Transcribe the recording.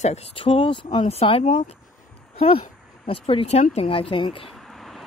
Tools on the sidewalk? Huh, that's pretty tempting, I think.